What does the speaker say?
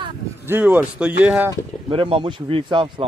जी viewers, तो ये है मेरे मामू शफीक साहब।